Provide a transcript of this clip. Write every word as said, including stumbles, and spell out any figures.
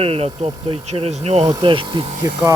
Тобто і через нього теж підтікає.